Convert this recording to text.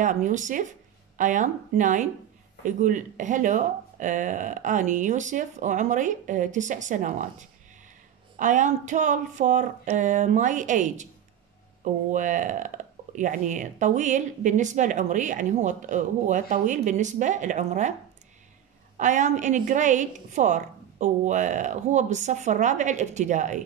Am يوسف، I am 9. يقول hello، أني يوسف وعمري 9 سنوات. I am tall for my age، ويعني طويل بالنسبة لعمري، يعني هو طويل بالنسبة لعمره. I am in grade 4، وهو بالصف الرابع الابتدائي.